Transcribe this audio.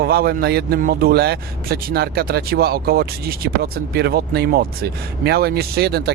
Na jednym module, przecinarka traciła około 30% pierwotnej mocy. Miałem jeszcze jeden taki